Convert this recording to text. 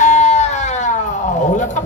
เอาแล้วครับ